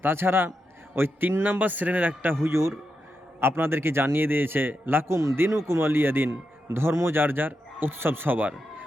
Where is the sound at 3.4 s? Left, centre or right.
Right.